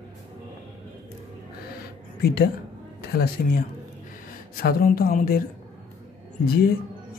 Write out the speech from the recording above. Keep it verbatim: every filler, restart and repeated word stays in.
Beta thalassaemia. সাধারণত আমাদের যে।